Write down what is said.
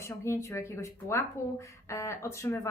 Osiągnięciu jakiegoś pułapu otrzymywano.